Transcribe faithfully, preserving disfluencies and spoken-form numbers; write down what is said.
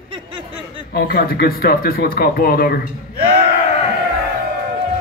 All kinds of good stuff. This one's called Boiled Over. Yeah!